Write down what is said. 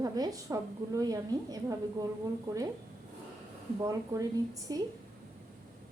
এভাবে সবগুলোই আমি এভাবে গোল গোল করে বল করে নিচ্ছি।